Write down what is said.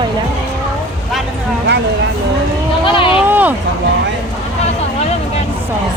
แล้ว ราดเลยราดเลย เท่าไหร่ 200 200เหมือนกัน สอง